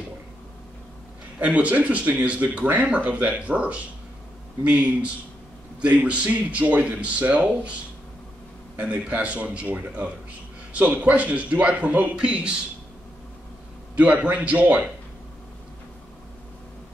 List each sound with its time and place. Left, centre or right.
1.4 s speech: centre
8.7 s speech: centre
13.9 s speech: centre